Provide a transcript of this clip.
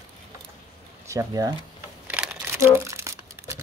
Siap ya.